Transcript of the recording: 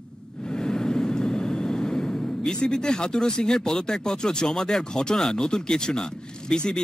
বিসিবিতে হাথুরুসিংহের পদত্যাগপত্র জমা দেওয়ার ঘটনা নতুন কিছু না। বিসিবি।